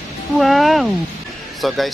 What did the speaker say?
Wow! So guys,